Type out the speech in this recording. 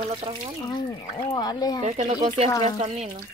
La otra Juana. Ay, no, Ale. Es que no confías en Nino.